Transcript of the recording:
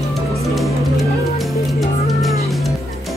I want this one.